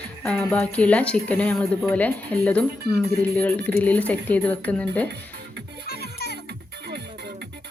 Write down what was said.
ബാക്കിയുള്ള ചിക്കനും ഞങ്ങളിതുപോലെ എല്ലാതും ഗ്രില്ലിൽ സെറ്റ് ചെയ്ത് വെക്കുന്നുണ്ട്.